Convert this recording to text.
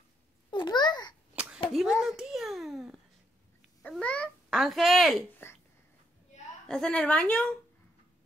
Di buenos días. Ángel, ¿estás en el baño?